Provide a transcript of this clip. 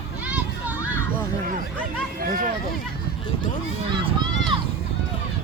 아, 그래, 그래. 죄송하다. 너무.